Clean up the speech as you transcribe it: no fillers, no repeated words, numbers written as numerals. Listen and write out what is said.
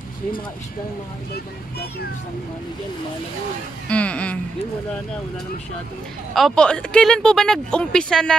Yung mga isda, yung mga iba-ibang klaseng isda yung ano dyan, lumalangoy. Ngayon wala na masyado. Opo, kailan po ba nag-umpisa na?